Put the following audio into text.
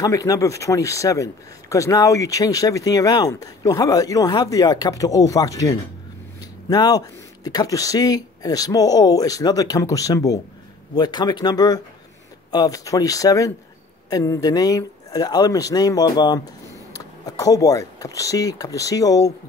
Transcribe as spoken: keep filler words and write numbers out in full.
Atomic number of twenty-seven, because now you changed everything around. You don't have a, you don't have the uh, capital O for oxygen. Now the capital C and a small o is another chemical symbol with atomic number of twenty-seven and the name, the element's name of um, a cobalt, capital C, capital C O.